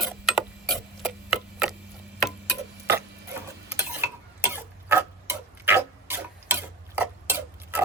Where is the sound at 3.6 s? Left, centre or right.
Centre.